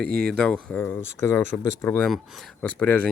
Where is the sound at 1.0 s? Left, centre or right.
Left.